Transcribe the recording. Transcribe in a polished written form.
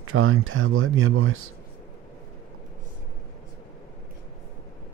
Drawing tablet, yeah, boys.